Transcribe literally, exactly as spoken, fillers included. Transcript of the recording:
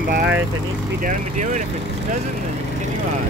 By if it needs to be done, we do it. If it doesn't, then we continue on.